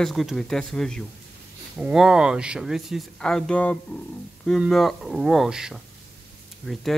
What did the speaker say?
Let's go to the test review. Rush versus Adobe Premiere Rush. The test.